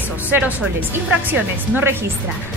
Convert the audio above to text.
0 soles. Infracciones, no registra.